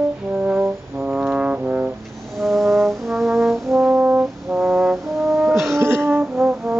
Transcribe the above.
(no speech)